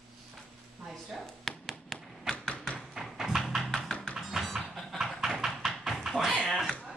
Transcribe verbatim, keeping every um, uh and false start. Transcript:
Maestro.